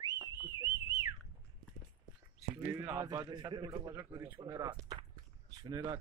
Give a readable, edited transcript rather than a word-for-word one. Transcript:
শ্রীদেবীর আব্বাদের সাথে ওটা বসা করি, শুনে রাখ, শুনে রাখ।